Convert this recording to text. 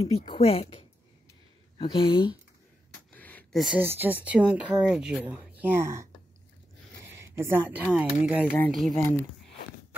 Be quick, okay? This is just to encourage you. Yeah. It's not time. You guys aren't even